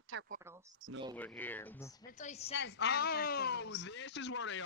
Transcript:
Avatar portals. No, we're here. It literally says Oh, this is where they